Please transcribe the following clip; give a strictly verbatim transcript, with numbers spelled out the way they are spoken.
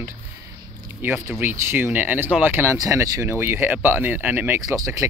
You have to retune it, and it's not like an antenna tuner where you hit a button and it makes lots of clicks.